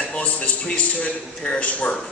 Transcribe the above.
Most of his priesthood and parish work.